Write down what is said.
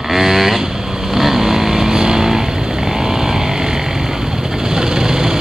(no speech)